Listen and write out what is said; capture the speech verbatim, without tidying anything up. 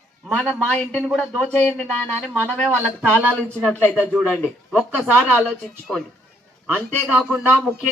మన మా ఇంటిని కూడా దోచేయండి నాయన అని మనమే వాళ్ళకి తాళాలు ఇచ్చినట్లయితే చూడండి. ఒక్కసారి ఆలోచించుకోండి. అంతేకాకుండా ముఖ్య.